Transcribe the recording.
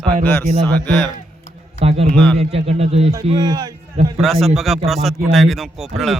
सागर, केला जातो. सागर. सागर भोईर यांच्याकडनं जो यशी प्रसाद बघा, प्रसाद कुठे आहे एकदम कोपऱ्याला.